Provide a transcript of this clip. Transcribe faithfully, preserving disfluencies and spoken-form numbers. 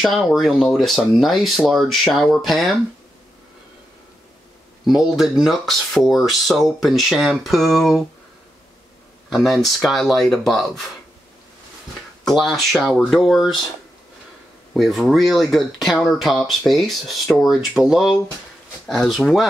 Shower, you'll notice a nice large shower pan, molded nooks for soap and shampoo, and then skylight above. Glass shower doors. We have really good countertop space, storage below as well.